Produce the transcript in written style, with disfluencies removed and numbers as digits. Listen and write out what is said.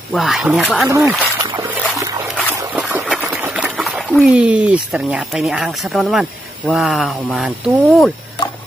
Wah, ini apaan teman-teman? Wih, ternyata ini angsa teman-teman. Wow, mantul.